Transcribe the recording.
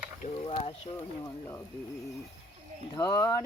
আসন লবি ধর।